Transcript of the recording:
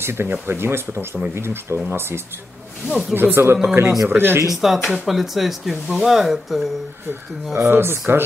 Действительно необходимость, потому что мы видим, что у нас есть Ну, уже целое поколение врачей. Переаттестация полицейских была, это как-то не особо.